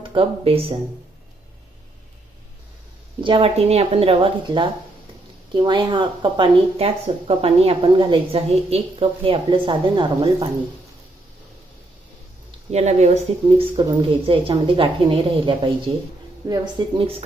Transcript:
Cup बेसन. ज्या वाटीने आपण रवा घेतला किंवा ह्या कपानी, त्याच कपानी आपण घालायचं आहे 1 कप हे आपलं साधं नॉर्मल पाणी. याला व्यवस्थित मिक्स करून घ्यायचं. याच्यामध्ये गाठी नाही राहिल्या पाहिजे. व्यवस्थित मिक्स.